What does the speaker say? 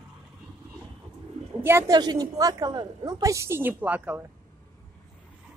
Я даже не плакала, ну, почти не плакала.